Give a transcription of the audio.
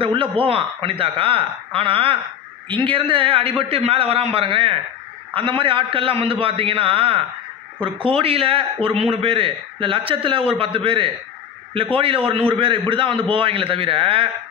உள்ளே போவான் வனிதாக்கா. ஆனால் இங்கேருந்து அடிபட்டு மேலே வராமல் பாருங்க. அந்த மாதிரி ஆட்கள்லாம் வந்து பார்த்தீங்கன்னா ஒரு கோடியில் ஒரு 3 பேர், இல்லை லட்சத்தில் ஒரு 10 பேர், இல்லை கோடியில் ஒரு 100 பேர், இப்படி தான் வந்து போவாங்களே தவிர.